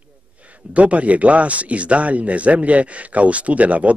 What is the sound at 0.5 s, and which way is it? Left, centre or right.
Speech, right.